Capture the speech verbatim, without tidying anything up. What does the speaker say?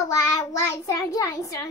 Y Y.